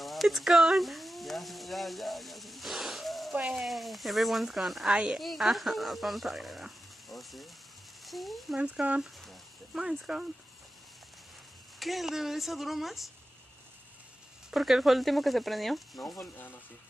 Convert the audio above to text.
It's gone. Ya, ya, ya, ya. Pues. Everyone's gone. Ay, ajá, that's what I'm talking about. Oh, sí. Sí. Mine's gone. Mine's gone. ¿Qué? ¿El de esa duró más? Porque fue el último que se prendió. No, fue. Ah, no, sí.